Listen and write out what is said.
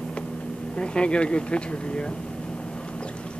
I can't get a good picture of you yet.